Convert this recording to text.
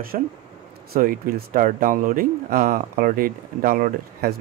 So it will start downloading. Already downloaded has.